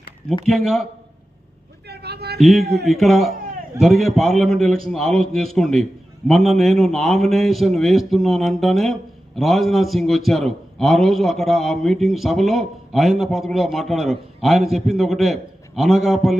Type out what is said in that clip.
ముఖ్యంగా ఇక్కడ జరిగే పార్లమెంట్ ఎలక్షన్ ఆలోచన చేసుకోండి. మొన్న నేను నామినేషన్ వేస్తున్నానంటేనే రాజ్నాథ్ సింగ్ వచ్చారు. ఆ రోజు అక్కడ ఆ మీటింగ్ సభలో ఆయన పాత్ర కూడా మాట్లాడారు. ఆయన చెప్పింది ఒకటే, అనకాపల్లి.